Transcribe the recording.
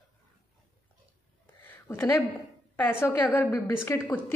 उतने पैसों के अगर बिस्किट कुत्ती।